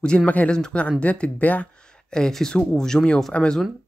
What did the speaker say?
ودي المكنه لازم تكون عندنا، بتتباع في سوق وفي جوميا وفي امازون.